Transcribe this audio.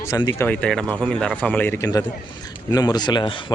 சந்திக்க வைத்த இடமாகவும் இந்த அரஃபா மலை இருக்கின்றது. இன்னும் ஒரு சில.